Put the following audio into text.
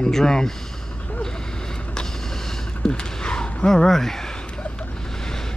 Drum. Alrighty.